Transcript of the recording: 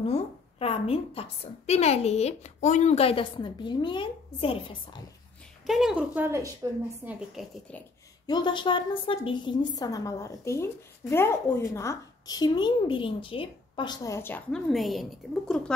Onu Ramin tapsın. Deməli, oyunun qaydasını bilməyən zərifə sayılır. Gəlin qruplarla iş bölməsinə diqqət yetirək. Yoldaşlarınızla bildiyiniz sanamaları deyin və oyuna kimin birinci başlayacağını müəyyən edin. Bu qruplar.